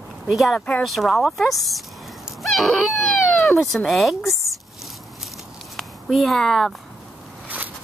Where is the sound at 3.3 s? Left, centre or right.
Centre.